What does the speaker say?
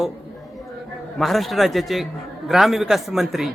महाराष्ट्र राज्याचे ग्रामविकास मंत्री.